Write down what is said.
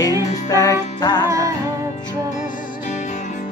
In fact, I trust.